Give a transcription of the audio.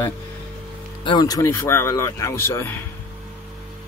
They're on 24-hour light now, so.